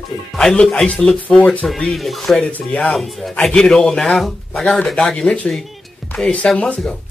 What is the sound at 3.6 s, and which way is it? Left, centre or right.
Speech, left.